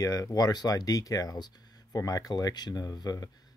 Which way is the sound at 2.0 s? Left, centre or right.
Left.